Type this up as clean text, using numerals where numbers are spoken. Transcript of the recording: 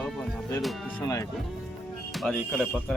నా పేరు కృష్ణనాయక్. మాది ఇక్కడ పక్కన.